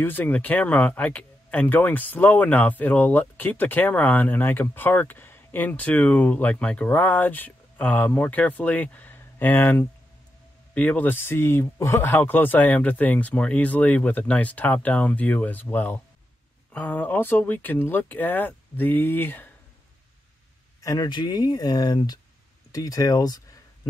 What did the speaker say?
Using the camera and going slow enough, it'll keep the camera on and I can park into like my garage more carefully and be able to see how close I am to things more easily with a nice top-down view as well. Also, we can look at the energy and details.